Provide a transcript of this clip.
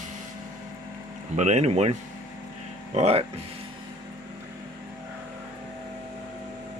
But anyway, all right.